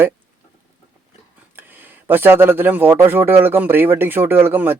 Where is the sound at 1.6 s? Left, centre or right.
Right.